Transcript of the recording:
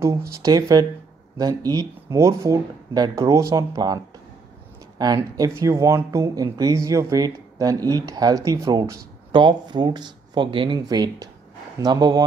To stay fit, then eat more food that grows on plant. And if you want to increase your weight, then eat healthy fruits. Top fruits for gaining weight. Number 1.